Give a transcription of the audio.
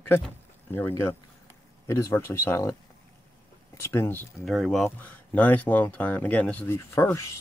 Okay, here we go. It is virtually silent. It spins very well. Nice long time. Again, this is the first